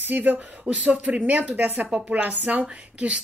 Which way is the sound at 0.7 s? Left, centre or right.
Right.